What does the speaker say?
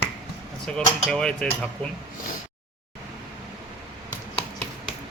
असं करून ठेवायचं आहे झाकून.